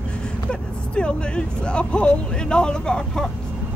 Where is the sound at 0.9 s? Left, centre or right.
Centre.